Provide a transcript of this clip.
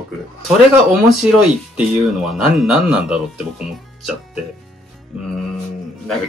それが面白いっていうのは何なんだろうって僕思っちゃって。なんか。